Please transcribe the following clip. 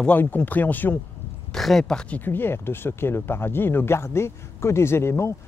Avoir une compréhension très particulière de ce qu'est le paradis et ne garder que des éléments.